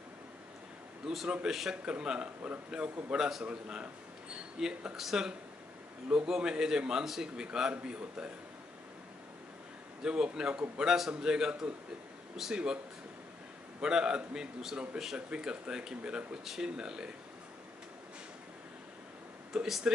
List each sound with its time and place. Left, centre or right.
1.0 s a man's voice: centre
1.9 s a man's voice: centre
10.0 s a man's voice: centre
13.7 s a man's voice: centre
19.5 s speech: centre